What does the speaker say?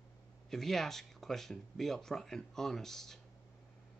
If he asks you questions, be upfront and honest.